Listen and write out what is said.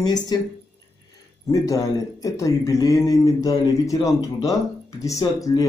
Месте медали. Это юбилейные медали. Ветеран труда, 50 лет.